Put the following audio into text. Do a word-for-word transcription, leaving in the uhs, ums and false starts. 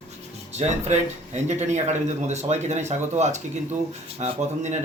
জয় friend, NJ training একাডেমিতে তোমাদের সবাইকে জানাই স্বাগত। আজকে কিন্তু আহ, প্রথম দিনের।